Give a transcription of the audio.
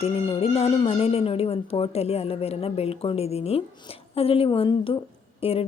ನೋಡಿ, ನಾನು ಮನೇಲೇ ನೋಡಿ ಒಂದು ಪಾಟಲ್ಲಿ ಅಲೋವೆರಾನ ಬೆಳ್ಕೊಂಡಿದ್ದೀನಿ. ಅದರಲ್ಲಿ ಒಂದು ಎರಡು.